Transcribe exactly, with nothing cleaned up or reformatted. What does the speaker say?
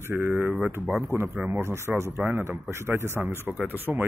В эту банку, например, можно сразу, правильно, там, посчитайте сами, сколько эта сумма.